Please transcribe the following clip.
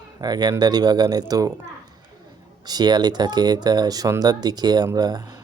গেন্ডারি বাগানে তো শিয়ালই থাকে। তা সন্ধ্যার দিকে আমরা।